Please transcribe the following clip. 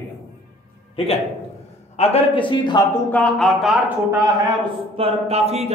ठीक है, अगर किसी धातु का आकार छोटा है और उस पर काफी।